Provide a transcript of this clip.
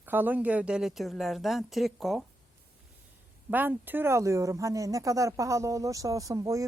Kalın gövdeli türlerden triko. Ben tür alıyorum. Hani ne kadar pahalı olursa olsun boyu.